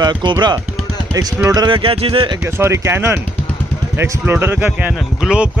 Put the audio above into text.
Cobra exploder का क्या चीज़ है, sorry cannon, exploder का कैनन, ग्लोब।